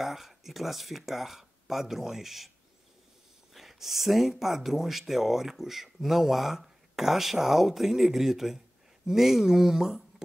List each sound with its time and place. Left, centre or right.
0.0 s speech: centre
3.5 s speech: centre